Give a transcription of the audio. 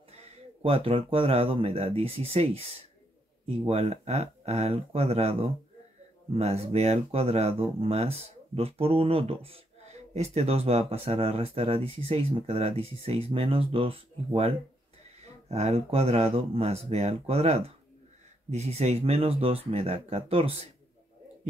4 al cuadrado me da 16, igual a A al cuadrado más B al cuadrado más 2 por 1, 2. Este 2 va a pasar a restar a 16, me quedará 16 menos 2 igual a al cuadrado más b al cuadrado. 16 menos 2 me da 14.